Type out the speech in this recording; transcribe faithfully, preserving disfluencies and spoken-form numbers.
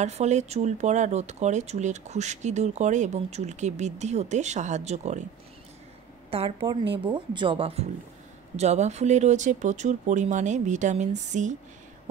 ফলে চুল পড়া রোধ করে, চুলের খুশকি দূর করে এবং চুলকে বৃদ্ধি হতে সাহায্য করে। তারপর নেব জবা ফুল। জবা ফুলে রয়েছে প্রচুর পরিমাণে ভিটামিন সি।